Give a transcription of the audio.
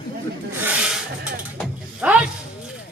ஏய்!